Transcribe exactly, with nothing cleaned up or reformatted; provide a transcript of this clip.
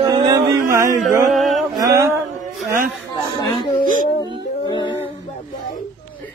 I love you, my girl. Ah, ah, ah.